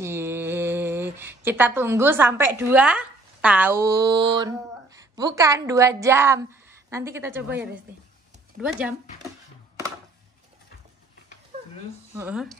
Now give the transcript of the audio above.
Kita tunggu sampai 2 tahun. Bukan 2 jam. Nanti kita coba ya, Besti. 2 jam. Terus?